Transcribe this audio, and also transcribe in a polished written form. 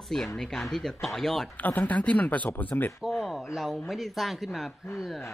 เสี่ยงในการที่จะต่อยอด เอาทั้งๆที่มันประสบผลสำเร็จ ก็เราไม่ได้สร้างขึ้นมาเพื่อ